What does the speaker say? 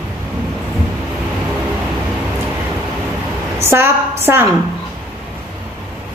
Sapsam.